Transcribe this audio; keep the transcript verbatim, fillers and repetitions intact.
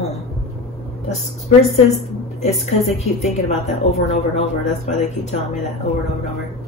The Spirit says it's because they keep thinking about that over and over and over. That's why they keep telling me that over and over and over.